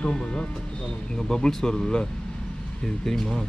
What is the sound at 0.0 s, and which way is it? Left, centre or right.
Speech, left.